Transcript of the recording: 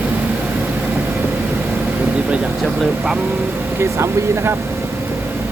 พื้นที่ประหยัดเชื้อเพลิงปั๊ม K3V นะครับ